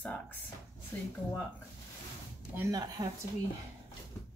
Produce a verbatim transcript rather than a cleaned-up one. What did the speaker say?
Socks so you can walk and not have to be.